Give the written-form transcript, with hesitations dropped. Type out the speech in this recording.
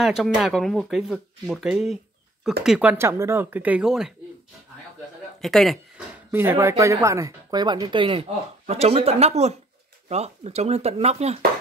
Trong nhà còn có một cái việc, một cái cực kỳ quan trọng nữa đó là cái cây gỗ này. Cái cây này mình phải quay cho các bạn này, quay các bạn cái cây này, nó chống lên tận nóc luôn. Đó, nó chống lên tận nóc nhá.